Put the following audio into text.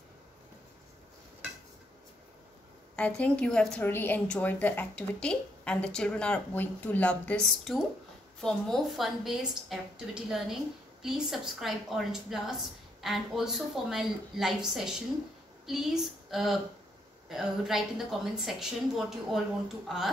I think you have thoroughly enjoyed the activity and the children are going to love this too. For more fun-based activity learning, please subscribe Orange Blast, and also for my live session, please write in the comment section what you all want to ask.